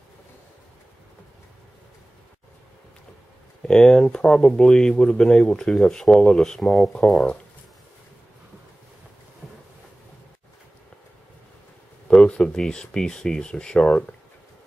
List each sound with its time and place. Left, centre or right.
3.6 s speech: centre
9.4 s boat: centre
12.1 s speech: centre